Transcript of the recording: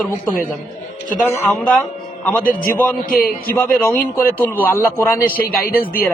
অন্তর্ভুক্ত হয়ে যাবে। সুতরাং আমরা আমাদের জীবনকে কিভাবে রঙিন করে তুলবো, আল্লাহ কোরআনে সেই গাইডেন্স দিয়ে।